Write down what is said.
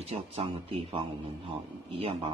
比较脏的地方，我们一样把。